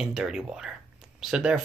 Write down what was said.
in dirty water. So therefore,